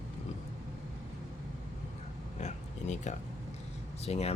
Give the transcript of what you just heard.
นะทีนี้ก็ สวยงาม